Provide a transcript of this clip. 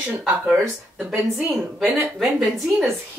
Occurs, the benzene, when benzene is